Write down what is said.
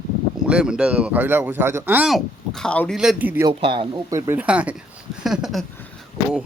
ผมเล่นเหมือนเดิมคราวที่แล้วผมใช้จะอ้าวข่าวนี้เล่นทีเดียวผ่าน โอ้เป็นไปได้ โอ้